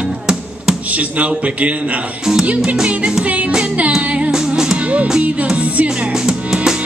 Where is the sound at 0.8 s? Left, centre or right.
Right.